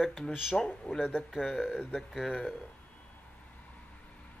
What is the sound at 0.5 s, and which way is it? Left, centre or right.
Speech, centre.